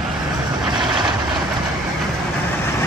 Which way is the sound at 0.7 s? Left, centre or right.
Centre.